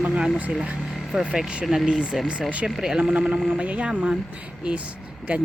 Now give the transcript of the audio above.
Mga ano sila, perfectionism. So, syempre, alam mo naman ang mga mayayaman is ganyan.